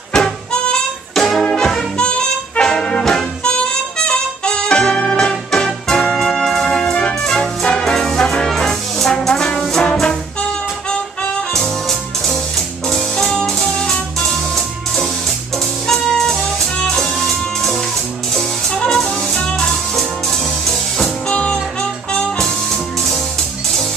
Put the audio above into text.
(no speech)